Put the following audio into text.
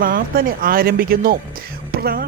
പ്രാർത്ഥന ആരംഭിക്കുന്നു.